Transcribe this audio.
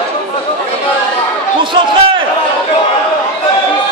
Concentré.